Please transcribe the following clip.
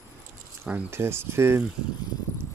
Ein Testfilm.